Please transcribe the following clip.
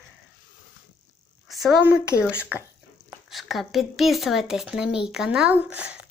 З вами Кирюшка. Підписуйтесь на мій канал.